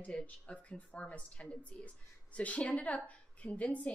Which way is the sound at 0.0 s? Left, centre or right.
Left.